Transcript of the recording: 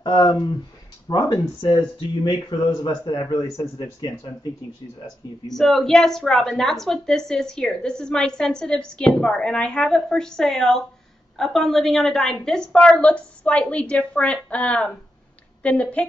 Robin says, do you make for those of us that have really sensitive skin? So I'm thinking she's asking if you make. So yes, Robin, that's what this is here. This is my sensitive skin bar, and I have it for sale up on Living on a Dime. This bar looks slightly different than the picture.